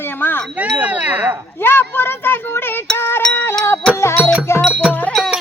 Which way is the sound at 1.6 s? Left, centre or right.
Left.